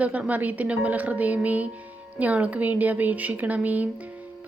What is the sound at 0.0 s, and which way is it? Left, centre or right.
A woman's voice, right.